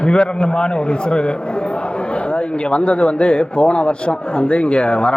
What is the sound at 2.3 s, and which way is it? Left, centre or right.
A man's voice, left.